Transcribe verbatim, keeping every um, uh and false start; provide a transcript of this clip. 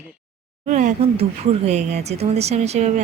এখন দুপুর হয়ে গেছে, তোমাদের সামনে সেভাবে।